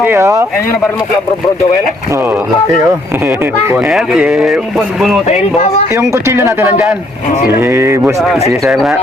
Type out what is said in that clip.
Oh. Ayan yung nabaril mo, Club Bro Joel. Oh. Laki oh. Ayan, si Bunutin, boss. Yung kutsilyo natin nandyan. Si boss, si sir na.